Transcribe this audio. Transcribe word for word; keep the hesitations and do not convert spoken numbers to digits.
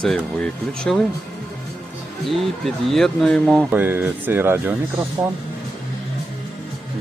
Цей виключили. І під'єднуємо цей радіомікрофон.